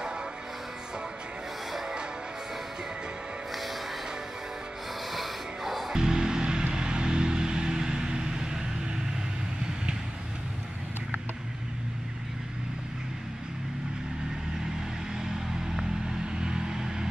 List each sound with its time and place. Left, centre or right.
5.1 s music: centre
5.9 s music: right
16.1 s vehicle: right